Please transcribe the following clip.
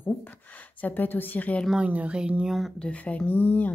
Groupe. Ça peut être aussi réellement une réunion de famille.